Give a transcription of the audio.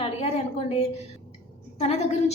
అడిగారే అనుకోండి, తన దగ్గర నుంచి.